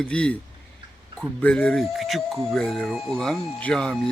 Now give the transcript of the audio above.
Kubbeleri, küçük kubbeleri olan cami.